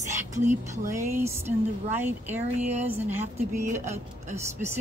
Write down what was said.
Exactly placed in the right areas and have to be a specific.